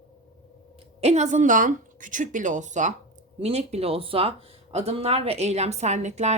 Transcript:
En azından küçük bile olsa, minik bile olsa adımlar ve eylemsellikler.